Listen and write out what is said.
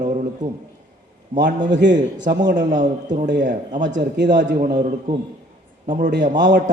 அவர்களுக்கும், மாண்புமிகு சமூக நலத்தினுடைய அமைச்சர் கீதாஜீவன் அவர்களுக்கும், நம்மளுடைய மாவட்ட